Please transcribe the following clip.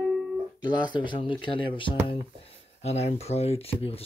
The last ever song Luke Kelly ever sang, and I'm proud to be able to.